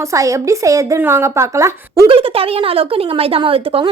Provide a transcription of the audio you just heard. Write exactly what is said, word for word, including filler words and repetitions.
சமோசா எப்படி செய்யறதுன்னு வாங்க பார்க்கலாம். உங்களுக்கு தேவையான அளவுக்கு நீங்கள் மைதா மாவு எடுத்துக்கோங்க.